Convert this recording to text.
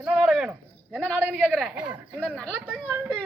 என்ன நாடகம் வேணும்? என்ன நாடகம்னு கேக்குறேன். இந்த நல்ல தங்காண்டி.